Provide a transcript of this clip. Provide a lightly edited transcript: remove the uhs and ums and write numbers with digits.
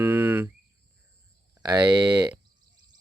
ไอ